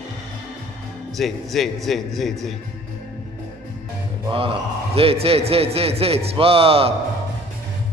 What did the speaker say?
زيد زيد زيد زيد زيد. Voilà، زيد زيد زيد زيد زيد، صبار.